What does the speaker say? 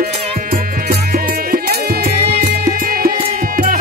(no speech)